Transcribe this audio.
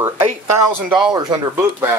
$8,000 under book value.